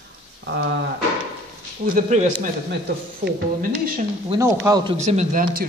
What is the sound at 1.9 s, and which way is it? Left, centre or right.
A man's voice, right.